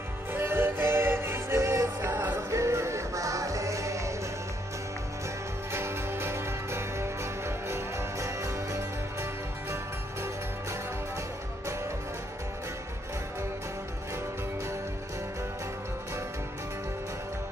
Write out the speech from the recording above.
Look at these dead skies, I'm carrying my hand.